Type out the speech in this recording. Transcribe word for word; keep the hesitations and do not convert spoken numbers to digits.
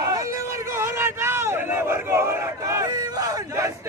ಎಲ್ಲಿವರೆಗೂ ಹೋರಾಟ? ಎಲ್ಲಿವರೆಗೂ ಹೋರಾಟ?